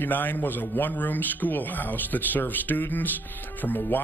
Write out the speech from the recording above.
Was a one-room schoolhouse that served students from a wide